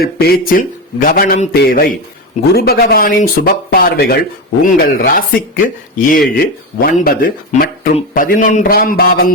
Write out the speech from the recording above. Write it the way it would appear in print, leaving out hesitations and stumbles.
பேச்சில் கவனம் தேவை. குரு பகவானின் சுப பார்வைகள் உங்கள் ராசிக்கு 7, 9 மற்றும் 11ஆம் பாவங்கள்.